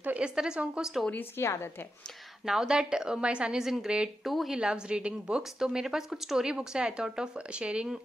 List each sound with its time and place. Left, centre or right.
0.2 s speech: centre
1.4 s a woman's voice: left
2.4 s speech: centre
3.6 s speech: centre
4.2 s speech: centre
4.6 s a woman's voice: centre